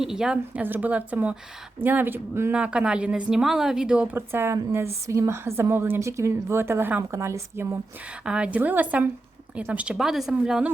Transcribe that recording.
І я зробила в цьому, я навіть на каналі не знімала відео про це зі своїм замовленням, тільки в телеграм-каналі своєму ділилася. Я там ще БАДи замовляла. Ну,